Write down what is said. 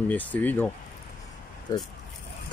Месте видел, как.